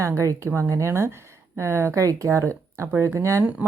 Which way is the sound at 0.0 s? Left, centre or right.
Right.